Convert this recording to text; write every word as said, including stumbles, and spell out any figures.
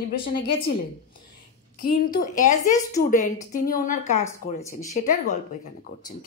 সেলিব্রেশনে গেছিলেন, কিন্তু as a student তিনি ওনার কাজ করেছেন, সেটার গল্প এখানে করছেন।